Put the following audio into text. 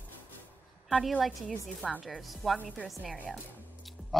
How do you like to use these loungers? Walk me through a scenario.